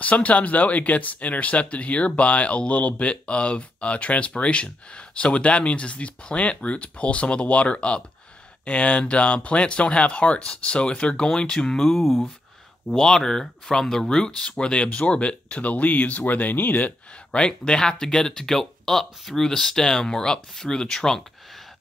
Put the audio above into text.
Sometimes, though, it gets intercepted here by a little bit of transpiration. So what that means is these plant roots pull some of the water up. And plants don't have hearts. So if they're going to move water from the roots where they absorb it to the leaves where they need it, right, they have to get it to go up through the stem or up through the trunk.